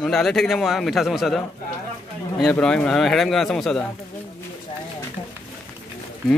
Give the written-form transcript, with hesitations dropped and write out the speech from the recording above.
ᱱᱚᱰᱮ ᱟᱞᱮ ᱴᱷᱮᱡ ᱜᱮ ᱧᱟᱢᱚᱜᱼᱟ ᱢᱤᱴᱷᱟ ᱥᱚᱢᱳᱥᱟ ᱫᱚ᱾ ᱧᱮᱞ ᱯᱮ, ᱱᱚᱜᱼᱚᱭ ᱦᱮᱲᱮᱢ ᱜᱮ ᱥᱚᱢᱳᱥᱟ ᱫᱚ᱾